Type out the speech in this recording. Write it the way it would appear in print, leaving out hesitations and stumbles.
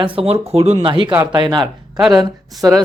समोर खोडून नाही काढता येणार, कारण सरळ.